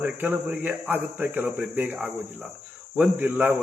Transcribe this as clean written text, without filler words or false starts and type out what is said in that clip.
ಕೆಲವೊಬ್ಬರಿಗೆ ಆಗುತ್ತೆ, ಕೆಲವೊಬ್ಬರಿಗೆ ಬೇಗ ಆಗೋದಿಲ್ಲ. ಒಂದಿಲ್ಲ.